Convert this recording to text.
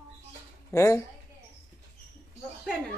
Eh? Ben.